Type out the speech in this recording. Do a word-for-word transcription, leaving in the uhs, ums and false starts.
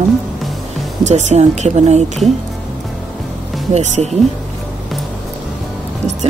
हम जैसे आंखें बनाई थी वैसे ही इस तरह।